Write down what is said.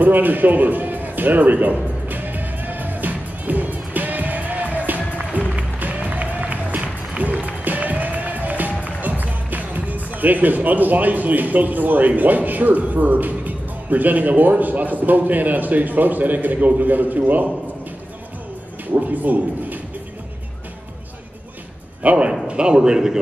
Put her on your shoulders. There we go. Jake has unwisely chosen to wear a white shirt for presenting awards. Lots of protan on stage, folks. That ain't going to go together too well. Rookie move. All right, now we're ready to go.